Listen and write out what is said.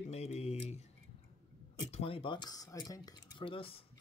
Maybe like 20 bucks, I think, for this.